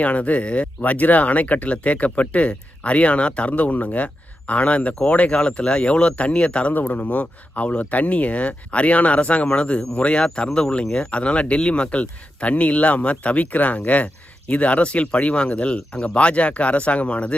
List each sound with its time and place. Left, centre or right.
0.0 s speech: left